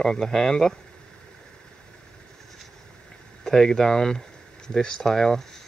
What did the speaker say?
On the handle, take down this tile.